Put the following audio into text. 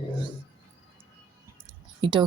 এটাও।